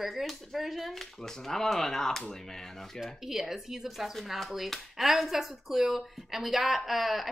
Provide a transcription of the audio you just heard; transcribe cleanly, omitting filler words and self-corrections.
Burgers version. Listen, I'm a Monopoly man, okay? He is. He's obsessed with Monopoly, and I'm obsessed with Clue. And we got, I